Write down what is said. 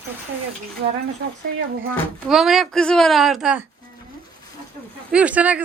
Çok seviyor kızlarını, çok seviyor babam. Babamın hep kızı var ahırda. Üç tane.